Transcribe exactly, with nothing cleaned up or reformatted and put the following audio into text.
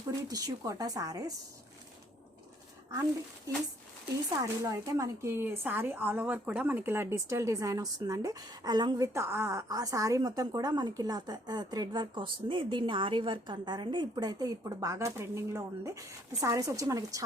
Puri tissue quota saris. And ఈ ఈ శారీలో అయితే మనకి శారీ ఆల్ ఓవర్ కూడా మనకి ఇలా డిజిటల్ డిజైన్ వస్తుందండి. అలాంగ్ విత్ ఆ శారీ మొత్తం కూడా మనకి ఇలా థ్రెడ్ వర్క్ వస్తుంది. దీన్ని ఆరీ వర్క్ అంటారండి. ఇప్పుడైతే ఇప్పుడు బాగా ట్రెండింగ్లో ఉంది. శారీస్ వచ్చి మనకి.